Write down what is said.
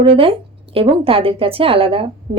করে দেয় এবং তাদের কাছে আলাদা।